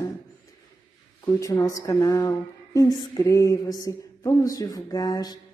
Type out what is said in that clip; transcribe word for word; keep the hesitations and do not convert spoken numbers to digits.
Curte o nosso canal, inscreva-se, vamos divulgar.